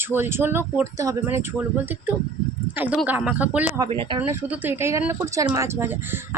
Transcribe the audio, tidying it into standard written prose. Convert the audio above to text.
ঝোল ঝোলও করতে হবে, মানে ঝোল বলতে একটু একদম গামাখা করলে হবে না, কেননা শুধু তো এটাই রান্না করছি আর মাছ ভাজা। আর।